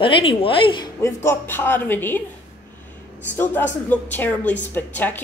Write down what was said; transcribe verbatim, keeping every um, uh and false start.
But anyway, we've got part of it in. Still doesn't look terribly spectacular.